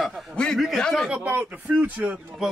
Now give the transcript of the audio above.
We can talk about the future, but.